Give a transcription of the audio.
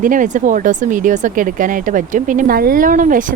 ഇതിനെ വെച്ച് ഫോട്ടോസും വീഡിയോസും ഒക്കെ എടുക്കാനായിട്ട് പറ്റും. പിന്നെ നല്ലോണം.